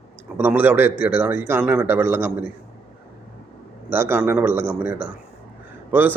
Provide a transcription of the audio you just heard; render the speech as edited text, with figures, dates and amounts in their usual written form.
അപ്പോൾ നമ്മളിത് അവിടെ എത്തി കേട്ടോ. ഇതാണ് ഈ കാണുന്നതാണ് കേട്ടോ വെള്ളം കമ്പനി. ഇതാ കാണുന്നതാണ് വെള്ളം കമ്പനി കേട്ടോ. അപ്പോൾ.